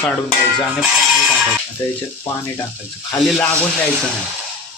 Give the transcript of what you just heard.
काढून द्यायचं आणि पाणी टाकायचं. आता याच्यात पाणी टाकायचं, खाली लागून द्यायचं नाही.